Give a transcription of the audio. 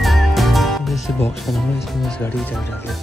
जैसे बॉक्स बना हुआ है, इसमें बस गाड़ी की चाबी डाल।